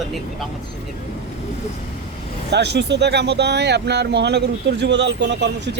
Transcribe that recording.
নেত্রী, বাংলাদেশের নেত্রী। তার সুস্থতা কামনায় আপনার মহানগর উত্তর যুবদল কোনো কর্মসূচি?